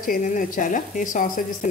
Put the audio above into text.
ചെയ്യുന്നതെന്ന് വെച്ചാൽ ഈ സോസേജസിന്.